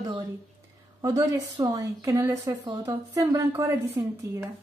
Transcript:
Odori. Odori e suoni che nelle sue foto sembra ancora di sentire.